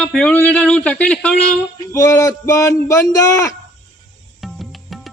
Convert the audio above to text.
ફેવડું લેતા હું ટકીને ખવડાવું. ભરત બંધ બંધા.